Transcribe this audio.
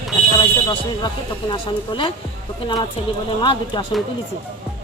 1টা বাজতে 10 মিনিট বাকি, তখন আসামি তোলে। তখন আমার ছেলে বলে, মা দুটো আসামি তুলেছি।